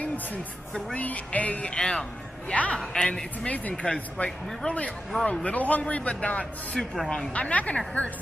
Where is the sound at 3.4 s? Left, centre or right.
Left.